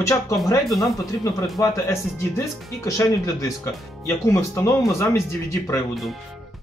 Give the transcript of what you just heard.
Початку апгрейду нам потрібно придбати SSD-диск і кишеню для диска, яку ми встановимо замість DVD-приводу.